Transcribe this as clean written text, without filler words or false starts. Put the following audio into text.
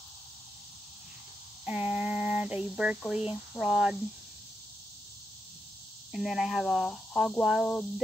And a Berkeley rod. And then I have a Hogwild.